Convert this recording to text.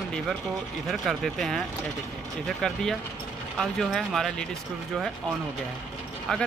Liver को इधर कर देते हैं, ये देखिए इधर कर दिया। अब जो है हमारा लीड स्क्रू जो है ऑन हो गया है। अगर